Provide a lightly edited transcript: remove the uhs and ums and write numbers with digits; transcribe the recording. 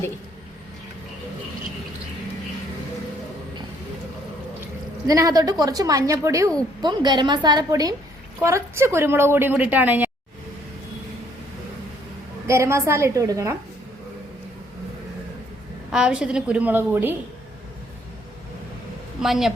ഇതിനകത്തോട്ട് കുറച്ച് മഞ്ഞപ്പൊടിയും ഉപ്പും ഗരം മസാലപ്പൊടിയും കുറച്ച് കുരുമുളക് പൊടിയും കൂടി ഇട്ടാണ് ഞാൻ ഗരം മസാല ഇട്ട് കൊടുക്കണം. ആവശ്യത്തിന് കുരുമുളക് പൊടി, മഞ്ഞപ്പൊടി.